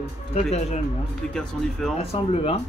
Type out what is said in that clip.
Toutes les cartes sont différentes. Assemble 1.